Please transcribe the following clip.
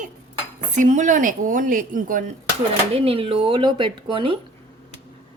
సిమ్ములోనే only. ఇంకో చూడండి, నేను లోలో పెట్టుకొని.